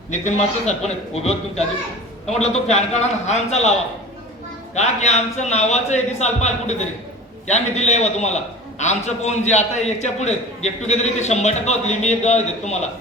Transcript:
Nitin master sir पण आहेत, उभे होते तुमच्या आधी. तर म्हटलं तो फॅन काढा आणि हा आमचा लावा का की आमचं नावाचं एक दिवस पाल कुठेतरी की आम्ही दिले बा तुम्हाला. आमचं कोण जे आता याच्या पुढे गेट टुगेदर इथे 100% होतली. मी एक गाव देतो तुम्हाला.